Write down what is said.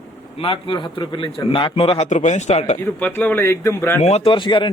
410 ರೂಪಾಯಿ. 410 ರೂಪಾಯಿ ಸ್ಟಾರ್ಟ್. ಇದು ಪತ್ಲವಲ ಏಕ್ದಮ್ ಬ್ರಾಂಡ್. 30 ವರ್ಷ ಗ್ಯಾರಂಟಿ.